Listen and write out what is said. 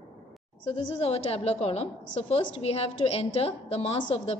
So this is our tabular column. So first we have to enter the mass of the